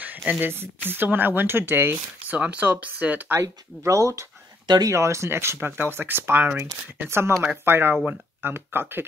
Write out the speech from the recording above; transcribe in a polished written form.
And this is the one I went today, so I'm so upset. I wrote $30 in extra buck that was expiring, and somehow my $5 one got kicked.